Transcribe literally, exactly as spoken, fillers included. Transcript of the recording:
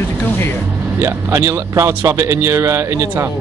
To come here. Yeah, and you're proud to have it in your uh, in your town.